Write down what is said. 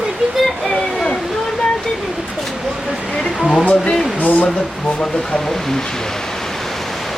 Bir de normalde dedik. Normalde kalmadı bunun için yani.